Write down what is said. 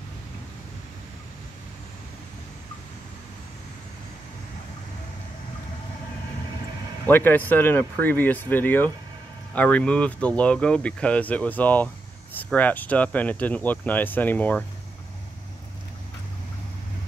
Like I said in a previous video, I removed the logo because it was all scratched up and it didn't look nice anymore.